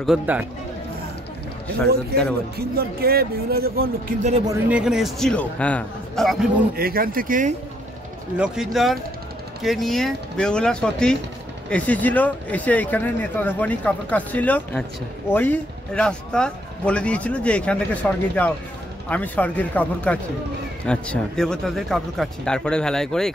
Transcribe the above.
স্বর্গদ্বার, স্বর্গদ্বার বলে। লক্ষিন্দরকে বেহুলা যখন লক্ষিন্দরের বডি নিয়ে এখানে এসেছিল, হ্যাঁ, আপনি বলুন। এখান থেকে লক্ষিন্দরকে নিয়ে বেহুলা সতী এসেছিল, এসে এখানে নেতা ধোপানি কাপড় কাচছিল। আচ্ছা। ওই রাস্তা বলে দিয়েছিল যে এখান থেকে স্বর্গে যাও, আমি স্বর্গের কাপড় কাচি। আচ্ছা। দেবতাদের কাপড় কাচি। তারপরে ভেলায় করে।